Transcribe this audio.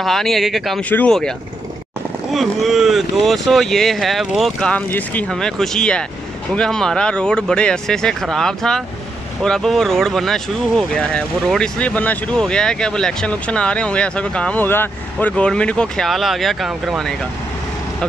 रहा नहीं है कि काम शुरू हो गया। दोस्तों ये है वो काम जिसकी हमें खुशी है, क्योंकि हमारा रोड बड़े अरसे से ख़राब था और अब वो रोड बनना शुरू हो गया है। वो रोड इसलिए बनना शुरू हो गया है कि अब इलेक्शन उलेक्शन आ रहे होंगे, ऐसा कोई काम होगा और गवर्नमेंट को ख्याल आ गया काम करवाने का। अब।